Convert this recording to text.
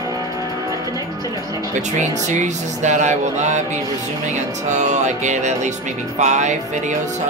At the next intersection, Between series that I will not be resuming until I get at least maybe 5 videos.